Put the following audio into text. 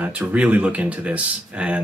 to really look into this and